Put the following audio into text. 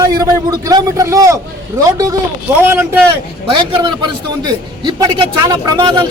23 కిలోమీటర్లు రోడ్డుకు పోవాలంటే భయంకరమైన పరిస్థితి ఉంది. ఇప్పటికే చాలా ప్రమాదాలు.